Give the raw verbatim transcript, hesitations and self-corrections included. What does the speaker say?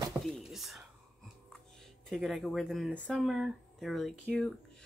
These. Figured I could wear them in the summer. They're really cute.